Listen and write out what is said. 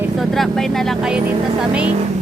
So drop by na lang kayo dito sa may